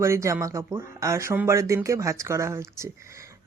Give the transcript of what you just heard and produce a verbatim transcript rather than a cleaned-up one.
বাড়ির জামা কাপড়, আর সোমবারের দিনকে ভাঁজ করা হচ্ছে।